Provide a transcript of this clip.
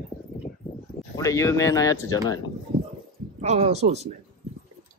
これ有名なやつじゃないの？ああ、そうですね。